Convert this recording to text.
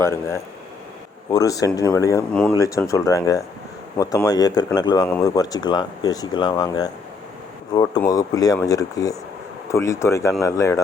பாருங்கள். ஒரு சென்டின் விலையும் 3 லட்சம்னு சொல்கிறாங்க. மொத்தமாக ஏக்கர் கணக்கில் வாங்கும்போது குறைச்சிக்கலாம், பேசிக்கலாம் வாங்க. ரோட்டு முகப்புலேயே அமைஞ்சிருக்கு. தொழில்துறைக்கான நல்ல இடம்.